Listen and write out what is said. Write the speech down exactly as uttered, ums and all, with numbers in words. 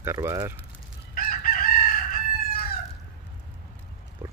Escarbar.